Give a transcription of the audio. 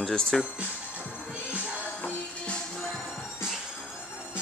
Just two.